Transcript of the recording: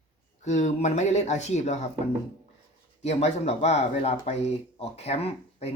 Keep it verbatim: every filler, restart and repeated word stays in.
คือมันไม่ได้เล่นอาชีพแล้วครับ มัน เตรียมไว้สำหรับว่าเวลาไปออกแคมป์ไป